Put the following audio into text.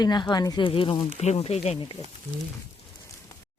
નાખવાની છે, જીરું ભેગું થઈ જાય ને એટલે.